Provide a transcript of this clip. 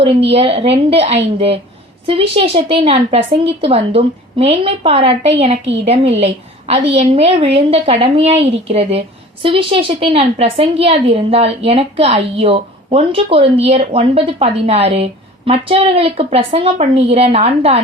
கொரிந்தியர் 2:5. சுவிசேஷத்தை நான் பிரசங்கித்து வந்தும் மேன்மை பாராட்ட எனக்கு இடமில்லை. அது என்மேல் விழுந்த கடமையாயிருக்கிறது. சுவிசேஷத்தை நான் பிரசங்கியாதிருந்தால் எனக்கு ஐயோ. 1 கொரிந்தியர் 9:16. மற்றவர்களுக்கு பிரசங்கம் பண்ணுகிற நான்.